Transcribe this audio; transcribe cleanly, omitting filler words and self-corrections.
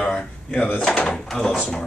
Yeah, that's great. I love some